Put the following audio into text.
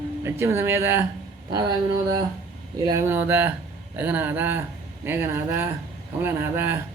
லட்சுமி சமேத தாதா வினோதா லீலா வினோத ரகுநாதா மேகநாதா கமலநாதா.